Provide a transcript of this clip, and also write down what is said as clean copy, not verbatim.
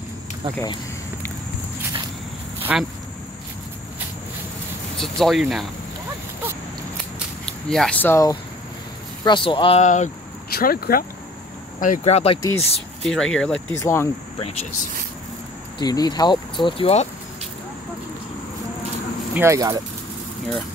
Okay. It's all you now. Yeah, so, Russell, try to grab, like these right here, like these long branches. Do you need help to lift you up? Here, I got it. Here.